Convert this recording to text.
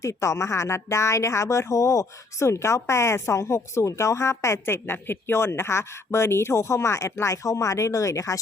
ติดต่อมาหานัดได้นะคะ เบอร์โทร 0982609587 นัดเพชรยนต์นะคะ เบอร์นี้โทรเข้ามา add ไลน์เข้ามาได้เลยนะคะ